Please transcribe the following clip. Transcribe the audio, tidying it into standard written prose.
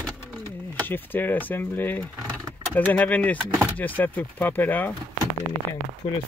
Shifter assembly doesn't have any, you just have to pop it out and then you can pull it.